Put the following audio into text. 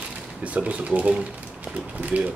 He's supposed to go home today.